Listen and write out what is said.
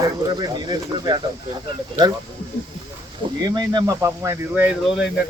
ఏమైందమ్మా పాపం ఆయన 25 రోజులు అయిందట.